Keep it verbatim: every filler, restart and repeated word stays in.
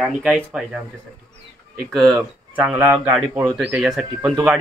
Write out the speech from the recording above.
आणि काहीच पाहिजे आमच्यासाठी. एक अ, चांगला गाडी पळवतोय त्याच्यासाठी, पण तो गाडी.